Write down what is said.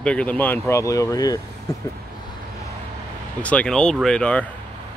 Bigger than mine probably over here. Looks like an old radar.